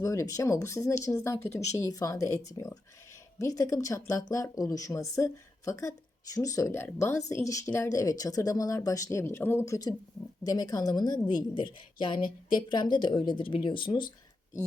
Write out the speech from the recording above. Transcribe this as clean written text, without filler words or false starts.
Böyle bir şey ama bu sizin açınızdan kötü bir şey ifade etmiyor. Bir takım çatlaklar oluşması, fakat şunu söyler. Bazı ilişkilerde evet çatırdamalar başlayabilir ama bu kötü demek anlamına değildir. Yani depremde de öyledir biliyorsunuz.